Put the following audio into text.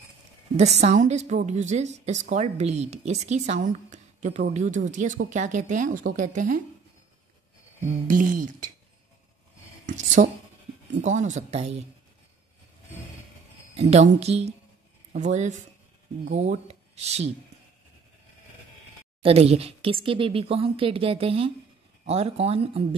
The sound is produces is called bleat. इसकी sound जो produce होती है उसको क्या कहते हैं? उसको कहते हैं ब्लीट। सो कौन हो सकता है ये? डोंकी, वुल्फ, गोट, शीप। तो देखिए किसके बेबी को हम किड कहते हैं और कौन?